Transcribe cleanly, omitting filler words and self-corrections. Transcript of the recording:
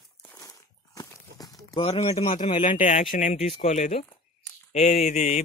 Government మాత్రం ఎలాంటి action ఏం తీసుకోలేదు. ఇది.